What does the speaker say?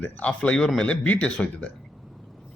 ಆ ಫ್ಲೈಓವರ್ ಮೇಲೆ BTS ಹೋಯ್ತಿದೆ.